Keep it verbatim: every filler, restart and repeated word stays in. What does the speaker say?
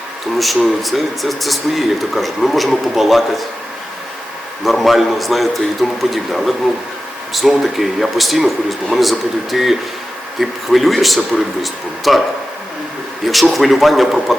Тому що це, це, це свої, як то кажуть, ми можемо побалакати нормально, знаєте, і тому подібне. Але, ну, знову таки, я постійно хвилююсь, бо мене запитують: ти, ти хвилюєшся перед виступом? Так. Якщо хвилювання пропадає,